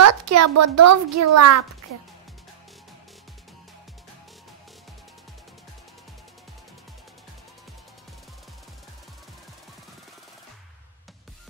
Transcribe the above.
Короткі або довгі лапки.